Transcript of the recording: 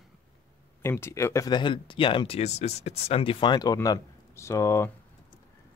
Empty, if the held, yeah, empty is it's undefined or null. So.